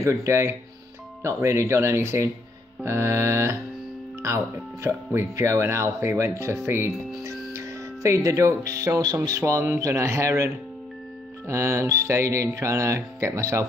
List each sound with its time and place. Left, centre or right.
0.0 s speech: right
9.4 s speech: right